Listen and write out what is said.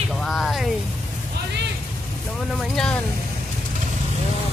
Kaway! Alam mo naman yan.